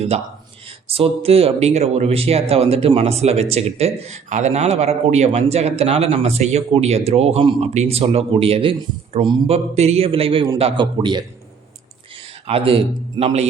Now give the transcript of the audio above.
இதுதான். சொத்து அப்படிங்கிற ஒரு விஷயத்தை வந்துட்டு மனசில் வச்சுக்கிட்டு அதனால் வரக்கூடிய வஞ்சகத்தினால் நம்ம செய்யக்கூடிய துரோகம் அப்படின்னு சொல்லக்கூடியது ரொம்ப பெரிய விளைவை உண்டாக்கக்கூடியது. அது நம்மளை.